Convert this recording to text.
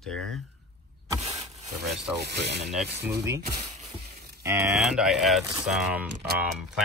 There. The rest I will put in the next smoothie. And I add some plant.